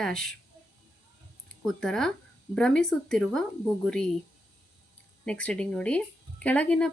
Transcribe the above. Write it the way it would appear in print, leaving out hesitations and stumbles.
Dash. ಉತ್ತರ: ಭ್ರಮಿಸುತ್ತಿರುವ ಬುಗುರಿ. Next heading ನೋಡಿ. ಕೆಳಗಿನ.